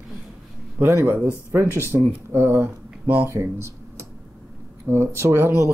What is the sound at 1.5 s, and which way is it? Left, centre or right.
Speech, right.